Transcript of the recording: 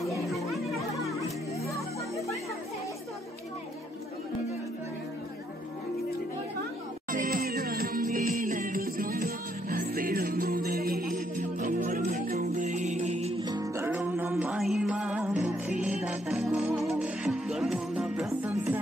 महिमा मुक्तिदाताको।